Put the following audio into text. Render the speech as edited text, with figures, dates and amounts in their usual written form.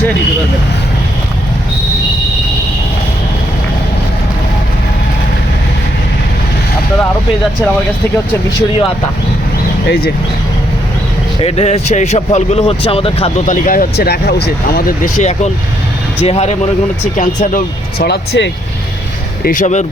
নিতে পারবেন। আপনারা আরও পেয়ে যাচ্ছেন আমার কাছ থেকে হচ্ছে মিশরীয় আতা। এই যে এটা হচ্ছে, এইসব ফলগুলো হচ্ছে আমাদের খাদ্য তালিকায় হচ্ছে রাখা উচিত। আমাদের দেশে এখন যে হারে মনে করুন হচ্ছে ক্যান্সার রোগ ছড়াচ্ছে, এইসবের।